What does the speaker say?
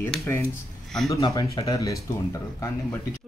లేదు ఫ్రెండ్స్, అందరూ నా పైన షటర్లు వేస్తూ ఉంటారు, కానీ నేను బట్టి.